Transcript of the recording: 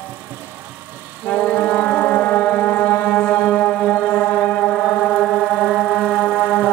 (no speech)